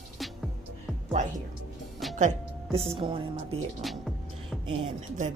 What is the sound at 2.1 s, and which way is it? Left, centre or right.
Speech, right.